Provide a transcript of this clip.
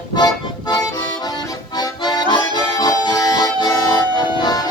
(no speech)